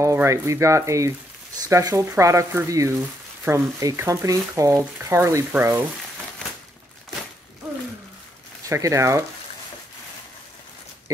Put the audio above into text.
All right, we've got a special product review from a company called CarliPro. Check it out.